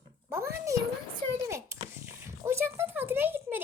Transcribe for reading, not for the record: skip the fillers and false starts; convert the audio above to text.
Babaanne, yalan söyleme. Uçakla tatile gitmedik.